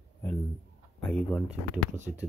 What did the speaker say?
And are you going to be deposited?